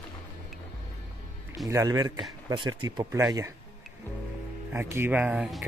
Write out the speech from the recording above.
Y la alberca va a ser tipo playa. Aquí va a